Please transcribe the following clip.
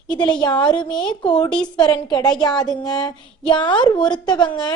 இதுல யாருமே கோடீஸ்வரன் கிடையாதுங்க. யார் ஒருத்தவங்க